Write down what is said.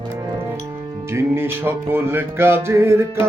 যিনি সকল কাজের।